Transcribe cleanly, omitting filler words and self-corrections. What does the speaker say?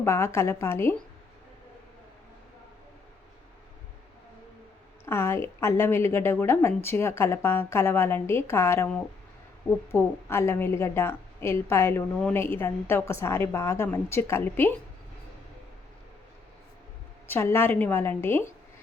బాగా కలపాలి. అల్లం వెల్లిగడ్డ కూడా మంచిగా కలవాలండి. కారము, ఉప్పు, అల్లం వెల్లిగడ్డ, ఎల్లిపాయలు, నూనె ఇదంతా ఒకసారి బాగా మంచిగా కలిపి చల్లారనివ్వాలండి.